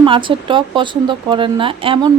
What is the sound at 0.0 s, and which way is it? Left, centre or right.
Speech, centre.